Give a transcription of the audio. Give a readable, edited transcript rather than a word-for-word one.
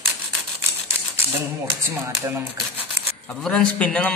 ഇതങ്ങ് മുറിച്ച് മാറ്റാം നമുക്ക്. അപ്പോൾ ഫ്രണ്ട്സ്, പിന്നെ.